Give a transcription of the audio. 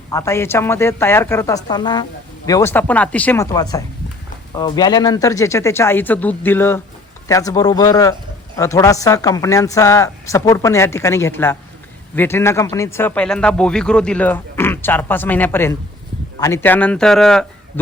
आता याच्यामध्ये तयार करत असताना व्यवस्थापन अतिशय महत्त्वाचं आहे. व्याल्यानंतर ज्याच्या त्याच्या आईचं दूध दिलं, त्याचबरोबर थोडासा कंपन्यांचा सपोर्ट पण या ठिकाणी घेतला. वेटरिना कंपनीचं पहिल्यांदा बोविग्रो दिलं 4-5 महिन्यापर्यंत आणि त्यानंतर.